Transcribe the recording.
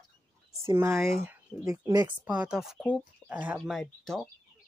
See the next part of coop. I have my duck.